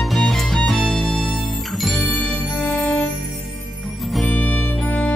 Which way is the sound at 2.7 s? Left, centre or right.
Left.